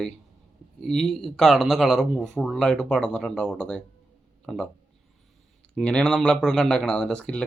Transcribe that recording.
ഈ കാണുന്ന കളറ് ഫുള്ളായിട്ട് പടർന്നിട്ടുണ്ടാവും കേട്ടോ. കണ്ടോ, ഇങ്ങനെയാണ് നമ്മളെപ്പോഴും കണ്ടേക്കണത്. അതിന്റെ സ്കില്ല്.